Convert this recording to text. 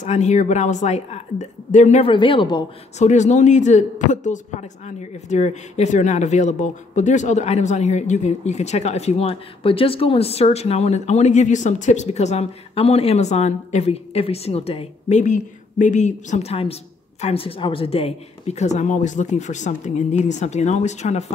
On here, but I was like, they're never available. So there's no need to put those products on here if they're not available. But there's other items on here you can check out if you want. But just go and search, and I want to give you some tips because I'm on Amazon every single day. Maybe sometimes 5 and 6 hours a day, because I'm always looking for something and needing something and always trying to find.